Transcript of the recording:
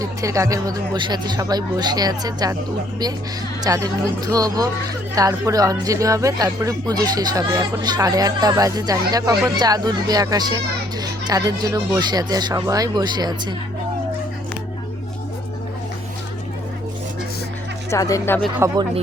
তীর্থের কাকের মতন বসে আছে, সবাই বসে আছে। চাঁদ উঠবে, চাঁদের মুগ্ধ হবো, তারপরে অঞ্জলি হবে, তারপরে পুজো শেষ হবে। এখন 8:30 বাজে, জানি না কখন চাঁদ উঠবে আকাশে। চাঁদের জন্য বসে আছে, আর সবাই বসে আছে, চাঁদের নামে খবর নেই।